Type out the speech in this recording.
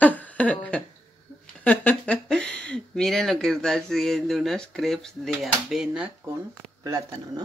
Miren lo que está haciendo, unas crepes de avena con plátano, ¿no?